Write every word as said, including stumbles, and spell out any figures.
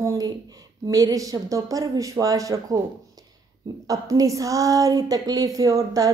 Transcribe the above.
होंगे। मेरे शब्दों पर विश्वास रखो, अपनी सारी तकलीफें और दर्द।